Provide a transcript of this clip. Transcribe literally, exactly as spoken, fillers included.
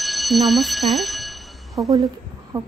নমস্কাৰ সকলো।